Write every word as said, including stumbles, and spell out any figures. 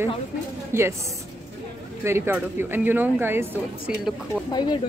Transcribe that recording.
Yes, very proud of you. And you know guys, see, look.